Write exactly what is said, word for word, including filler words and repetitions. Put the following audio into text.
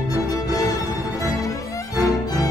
(no speech)